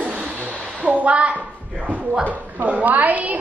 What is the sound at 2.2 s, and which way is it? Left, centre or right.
A woman's voice, right.